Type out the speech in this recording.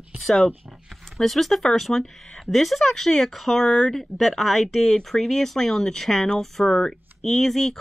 So this was the first one. This is actually a card that I did previously on the channel for Easy.